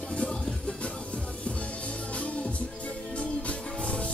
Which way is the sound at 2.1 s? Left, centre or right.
Left.